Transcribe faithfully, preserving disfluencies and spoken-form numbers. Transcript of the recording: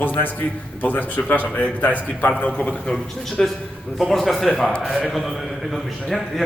Poznański, Poznański, przepraszam, e, Gdański Park Naukowo-Technologiczny, czy to jest Pomorska Strefa Ekonomiczna? Jak, jak